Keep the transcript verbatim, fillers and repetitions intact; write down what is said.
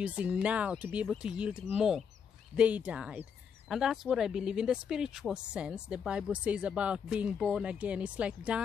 Using now to be able to yield more. They died. And that's what I believe in the spiritual sense. The Bible says about being born again. It's like dying.